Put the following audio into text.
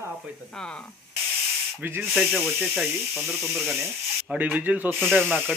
Of అవుతుంది. Whistles అయితే వచ్చేసాయి తొందర తొందరగానే. ఆడి విజిల్స్ వస్తుంటే నా.